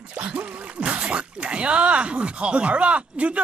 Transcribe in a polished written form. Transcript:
咋样啊？好玩吧？